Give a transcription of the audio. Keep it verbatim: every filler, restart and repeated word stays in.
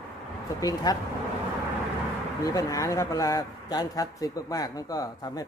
สปริงคลัตช์ มีปัญหานะครับเวลาจานคลัตช์สึกมากๆมันก็ทำให้